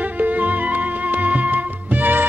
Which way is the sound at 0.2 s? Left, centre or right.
Right.